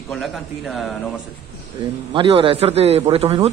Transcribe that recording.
Con la cantina, no, Marcelo. Mario, agradecerte por estos minutos.